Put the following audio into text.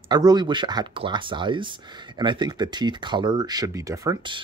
I really wish it had glass eyes, and I think the teeth color should be different.